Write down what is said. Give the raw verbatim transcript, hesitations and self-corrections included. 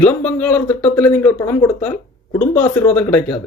இளம்பங்காளர் திட்டத்தில் நீங்கள் பணம் கொடுத்தால் குடும்ப ஆசீர்வாதம் கிடைக்காது.